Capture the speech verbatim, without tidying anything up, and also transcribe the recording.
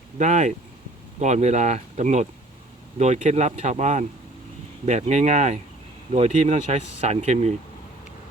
ได้ ก่อนเวลากำหนด โดยเคล็ดลับชาวบ้าน แบบง่ายๆ โดยที่ไม่ต้องใช้สารเคมี